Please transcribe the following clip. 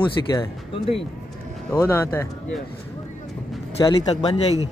मुँह से क्या है? दो दांत है। 40 तक बन जाएगी।